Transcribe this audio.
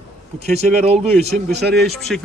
Bu keçeler olduğu için dışarıya hiçbir şekilde